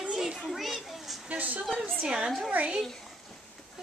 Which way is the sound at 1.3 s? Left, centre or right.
Right.